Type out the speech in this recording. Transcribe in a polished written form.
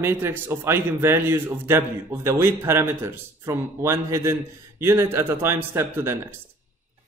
Matrix of eigenvalues of W, of the weight parameters from one hidden unit at a time step to the next.